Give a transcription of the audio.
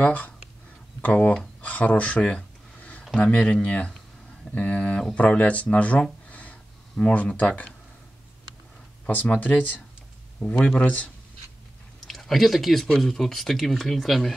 У кого хорошие намерения управлять ножом, можно так посмотреть, выбрать. А где такие используют, вот с такими клинками?